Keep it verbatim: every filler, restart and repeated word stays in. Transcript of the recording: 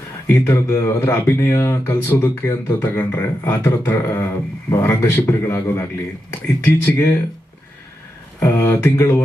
ಈ ಥರದ ಅಂದ್ರೆ ಅಭಿನಯ ಕಲಿಸೋದಕ್ಕೆ ಅಂತ ತಗೊಂಡ್ರೆ ಆ ಥರ ತ- ಆ, ರಂಗ ಶಿಬಿರಗಳಾಗೋದಾಗ್ಲಿ, ಇತ್ತೀಚೆಗೆ ಆ, ತಿಂಗಳು.